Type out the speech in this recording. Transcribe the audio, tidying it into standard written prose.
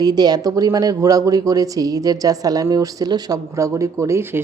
ঈদে এত পরিমাণে ঘোরাঘুরি করেছি, ঈদের যা সালামি উঠছিল সব ঘোরাঘুরি করেই শেষ।